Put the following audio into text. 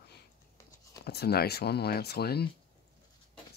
That's a nice one, Lance Lynn.